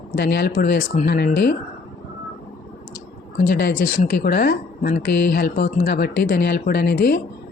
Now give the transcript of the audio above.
ధనియాల పొడి వేసుకుంటున్నానండి. కొంచెం డైజెషన్కి కూడా మనకి హెల్ప్ అవుతుంది కాబట్టి ధనియాల పొడి అనేది.